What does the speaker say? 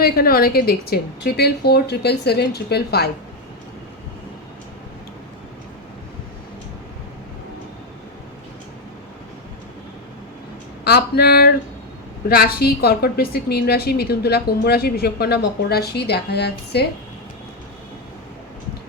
এখানে অনেকে দেখছেন 444 777 555। আপনার রাশি কর্কট, বৃশ্চিক, মীন রাশি, মিথুন, তুলা, কুম্ভ রাশি, বৃষভ, কন্যা, মকর রাশি দেখা যাচ্ছে।